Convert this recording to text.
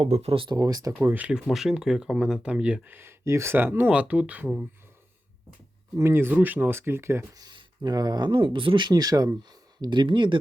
Би просто ось такою шліфмашинкою, яка в мене там є. І все. Ну, а тут мені зручно, оскільки ну, зручніше дрібні.